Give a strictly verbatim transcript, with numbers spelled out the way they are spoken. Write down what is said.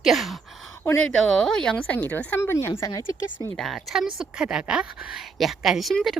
오늘도 영상 일 호 삼 분 영상을 찍겠습니다. 참숙하다가 약간 심드름.